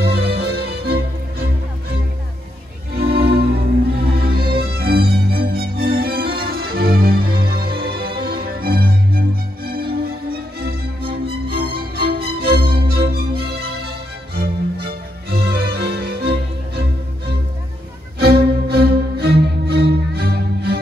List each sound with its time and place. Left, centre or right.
0.0 s music: right
11.7 s music: right
18.2 s music: right